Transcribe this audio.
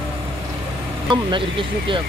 हम एजुकेशन के।